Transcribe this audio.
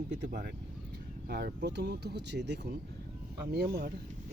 পেতে পারেন। আর প্রথমত হচ্ছে দেখুন, আমি আমার